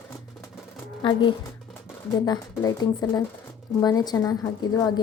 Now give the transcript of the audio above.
ಹಾಗೆ ಇದೆಲ್ಲ ಲೈಟಿಂಗ್ಸ್ ಎಲ್ಲ ತುಂಬಾ ಚೆನ್ನಾಗಿ ಹಾಕಿದ್ರು. ಹಾಗೆ.